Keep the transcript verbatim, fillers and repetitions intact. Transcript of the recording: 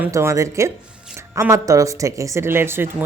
তোমাদেরকে আমার তরফ থেকে, city lights with.